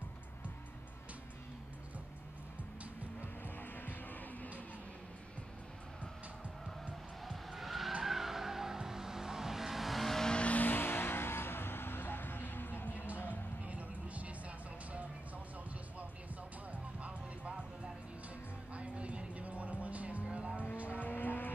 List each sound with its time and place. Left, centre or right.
7.2 s skidding: centre
8.0 s vehicle: centre
10.3 s vehicle: left
10.6 s vehicle: left
13.7 s a sound: right
17.0 s music: right
20.3 s vehicle: right
20.9 s vehicle: left